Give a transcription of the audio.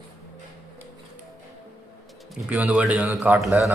இப்போ வந்து வோல்டேஜ் வந்து காட்டல.